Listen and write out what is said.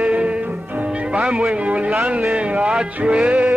ပန်းပွင့်ကိုလမ်းလင်ငါချွေ။